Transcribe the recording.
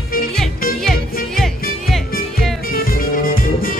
Yeah.